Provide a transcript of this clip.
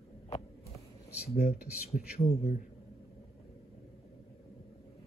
It's about to switch over.